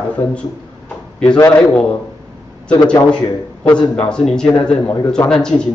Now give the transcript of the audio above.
来分组。比如说，哎，我这个教学，或是老师您现在在某一个专案进行。